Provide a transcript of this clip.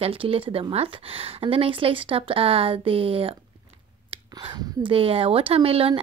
Calculate the math. And then I sliced up the watermelon.